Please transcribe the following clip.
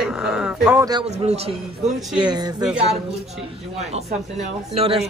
Oh, that was blue cheese. Blue cheese. Yes, we got a blue cheese. You want something else? No, that's